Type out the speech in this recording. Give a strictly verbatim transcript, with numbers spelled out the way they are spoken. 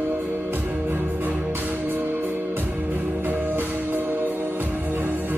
(no speech)